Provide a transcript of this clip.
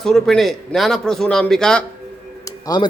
స్వరూపిణి జ్ఞానప్రసూనాంబిక. ఆమె.